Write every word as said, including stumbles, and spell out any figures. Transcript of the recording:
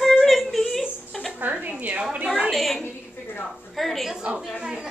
Hurting me. Hurting you? What do you mean? Hurting. Maybe you can figure it out from Hurting. This will be my.